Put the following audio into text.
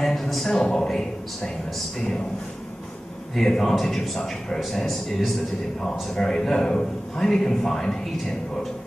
And the cell body stainless steel. The advantage of such a process is that it imparts a very low, highly confined heat input.